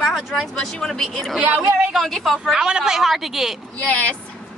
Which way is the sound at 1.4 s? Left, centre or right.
Right.